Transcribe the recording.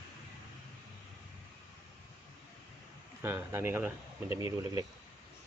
ทางนี้ครับนะมันจะมีรูเล็กๆ